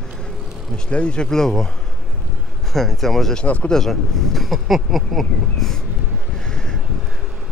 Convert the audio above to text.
Myśleli, że Glovo. I co, może jeszcze na skuterze?